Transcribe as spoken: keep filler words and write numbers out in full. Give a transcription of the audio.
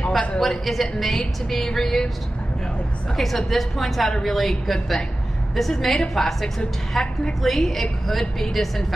But what, is it made to be reused? I don't think so. Okay, so this points out a really good thing. This is made of plastic, so technically it could be disinfected.